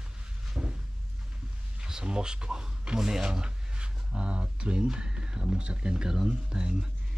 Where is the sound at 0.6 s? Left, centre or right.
Right.